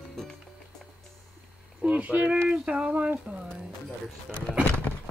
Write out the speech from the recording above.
Well, Shivers down my spine. Better start out.